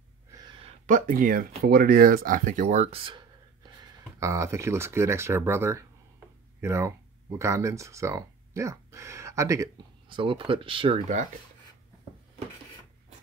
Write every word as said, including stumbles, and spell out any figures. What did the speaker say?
But again, for what it is, I think it works. Uh, I think she looks good next to her brother, you know, Wakandans. So, yeah, I dig it. So we'll put Shuri back.